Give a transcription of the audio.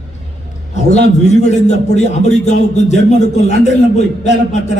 அவெல்லாம் விரிவடைந்தபடி அமெரிக்காவுக்கும் ஜெர்மனுக்கும் லண்டன்ல போய் வேலை பார்க்கிற.